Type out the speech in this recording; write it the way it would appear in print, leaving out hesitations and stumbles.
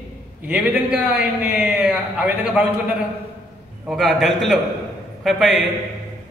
ఏ విధంగా ఆయన్ని ఆ విధంగా భావించుకుంటారు? ఒక దళితులు పై.